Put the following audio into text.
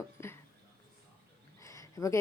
बघा.